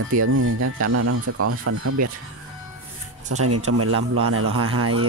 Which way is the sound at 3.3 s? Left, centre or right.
Right.